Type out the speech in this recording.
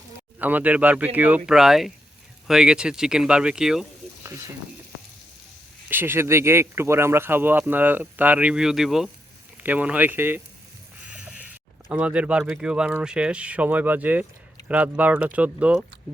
আমাদের বারবিকিউ প্রায় হয়ে গেছে, চিকেন বারবিকিউ শেষের দিকে, একটু পরে আমরা খাবো, আপনারা তার রিভিউ দিব কেমন হয় খেয়ে। আমাদের বারবিকিউ বানানো শেষ, সময় বাজে রাত 12টা 14।